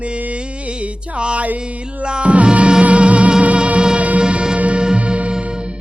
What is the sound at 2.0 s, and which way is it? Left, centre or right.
Music, right.